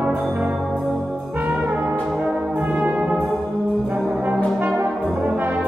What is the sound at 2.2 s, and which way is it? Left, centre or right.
Brass instrument, centre.